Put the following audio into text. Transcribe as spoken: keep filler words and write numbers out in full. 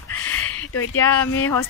তো এতিয়া আমি।